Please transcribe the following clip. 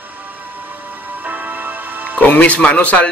Con mis manos al